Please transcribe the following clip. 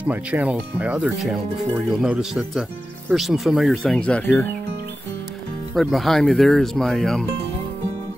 My channel, my other channel before, you'll notice that there's some familiar things out here. Right behind me there is my